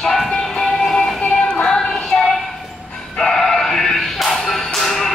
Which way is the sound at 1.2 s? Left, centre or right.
Left.